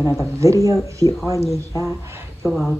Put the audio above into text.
Another video. If you are new here, you're welcome.